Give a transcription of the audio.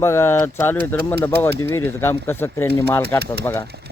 बघा चालू आहे, तर म्हणलं बघा ते विहिरीचं काम कसं क्रेननी माल काढतात बघा.